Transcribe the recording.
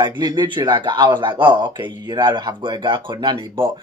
Like literally, like I was like, oh, okay, United have got a guy called Nani, but